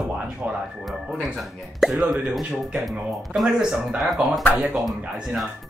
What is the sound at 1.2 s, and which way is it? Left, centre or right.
Speech, centre.